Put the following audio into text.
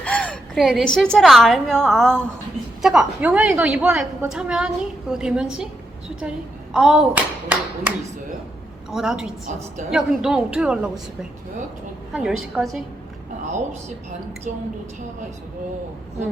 그래, 내 실체를 알면, 아. 잠깐, 영현이 너 이번에 그거 참여하니? 그거 대면시? 술자리? 아우. 언니 있어요? 어, 나도 있지. 아, 진짜요? 야, 근데 넌 어떻게 가려고 집에? 저요? 저 한 10시까지? 한 9시 반 정도 차가 있어서.